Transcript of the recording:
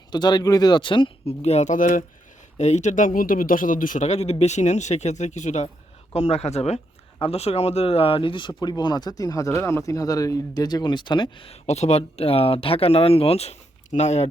তো যারা ইটগুলো নিতে যাচ্ছেন তাদের ইটের দাম গুনতে হবে 10,200 টাকা। যদি বেশি নেন সেক্ষেত্রে কিছুটা কম রাখা যাবে। আর দর্শক, আমাদের নিজস্ব পরিবহন আছে 3000-এর। আমরা 3000-এর ইট দিয়ে যে কোনো স্থানে অথবা ঢাকা, নারায়ণগঞ্জ না।